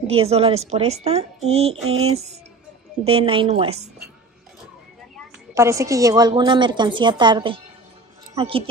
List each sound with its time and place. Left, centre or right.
0.0 s a woman's voice: right
5.5 s a woman's voice: centre